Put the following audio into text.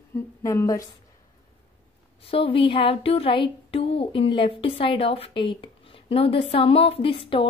numbers. So we have to write 2 in left side of 8. Now the sum of this